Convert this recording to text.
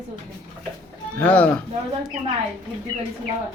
হ্যাঁ। দরজার কোনায় বুদ্ধি করেছিলাম।